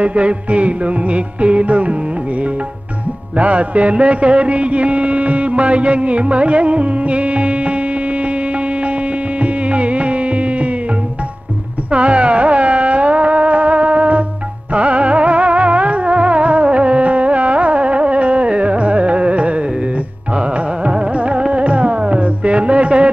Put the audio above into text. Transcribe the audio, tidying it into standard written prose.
കിലുങ്ങി കിലുങ്ങി ലാസ്യലഹരിയിൽ മയങ്ങി മയങ്ങി. ആ ആ ആ.